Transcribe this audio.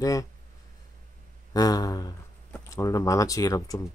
아, 얼른 만화책이라도 좀.